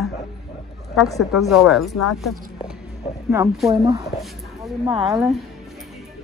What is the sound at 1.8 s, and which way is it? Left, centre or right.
Speech, left.